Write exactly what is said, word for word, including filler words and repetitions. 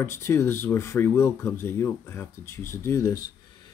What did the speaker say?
Too, this is where free will comes in. You don't have to choose to do this.